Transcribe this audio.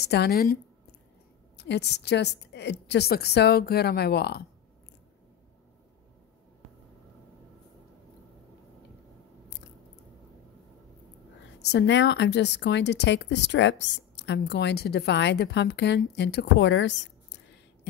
Stunning. It just looks so good on my wall. So now I'm just going to take the strips. I'm going to divide the pumpkin into quarters.